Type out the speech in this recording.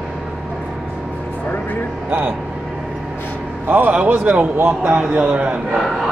Fart over here? Uh-uh. Oh, I was going to walk down to the other end, but.